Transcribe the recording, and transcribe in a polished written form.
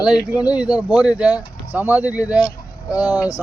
ಎಲ್ಲ ಇದ್ಕೊಂಡು ಈ ಥರ ಬೋರ್ ಇದೆ, ಸಮಾಧಿಗಳಿದೆ.